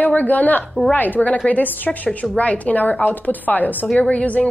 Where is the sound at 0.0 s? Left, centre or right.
Left.